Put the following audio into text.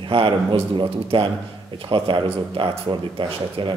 Három mozdulat után egy határozott átfordítását jelent.